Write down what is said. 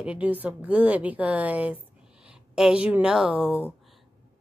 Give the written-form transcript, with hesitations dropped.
To do some good because, as you know,